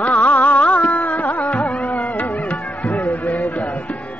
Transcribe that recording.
रे।